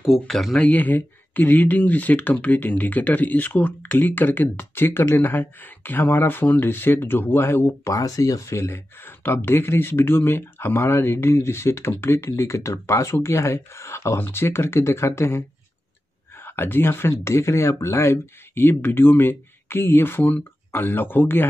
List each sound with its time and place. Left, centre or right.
0.0 s speech: centre
0.6 s speech: centre
16.4 s speech: left